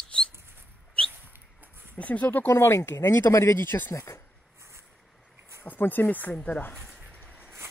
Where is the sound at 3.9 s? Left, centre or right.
Left.